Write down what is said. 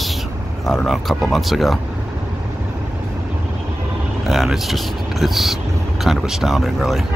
I don't know, a couple months ago. And it's kind of astounding, really.